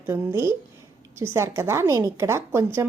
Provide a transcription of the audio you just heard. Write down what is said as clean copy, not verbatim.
ఉంది. చూసారు కదా, నేను ఇక్కడ కొంచెం.